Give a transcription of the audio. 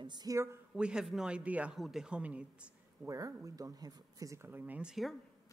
Here we have no idea who the hominids were. We don't have physical remains here.